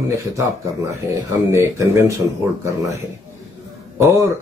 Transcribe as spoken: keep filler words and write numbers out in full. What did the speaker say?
हमने खिताब करना है, हमने कन्वेंशन होल्ड करना है और।